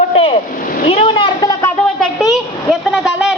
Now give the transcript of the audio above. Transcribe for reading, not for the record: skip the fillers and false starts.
போட்டு இரவு நேரத்துல கதவை தட்டி எத்தனை தலை.